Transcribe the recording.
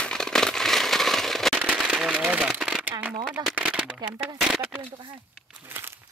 អូល្អបាទ អាងមកតោះត្រាំទឹកសាកាត់ភ្លើងទុកហើយ។